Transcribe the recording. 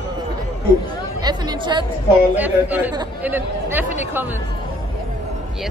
F in den Chat. F in die Comments. Yes.